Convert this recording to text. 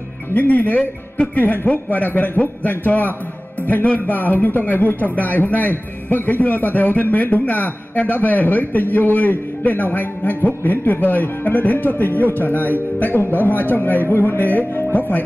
Những nghi lễ cực kỳ hạnh phúc và đặc biệt hạnh phúc dành cho Thành Luân và Hồng Nhung trong ngày vui trọng đại hôm nay. Vâng, kính thưa toàn thể hội thân mến, đúng là em đã về hỡi tình yêu ơi, để lòng anh hạnh phúc đến tuyệt vời. Em đã đến cho tình yêu trở lại, tay ôm đóa hoa trong ngày vui hôn lễ. Có phải